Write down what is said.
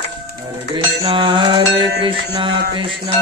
Hare Krishna Hare Krishna Krishna.